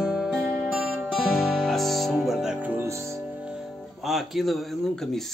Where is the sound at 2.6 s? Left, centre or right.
Right.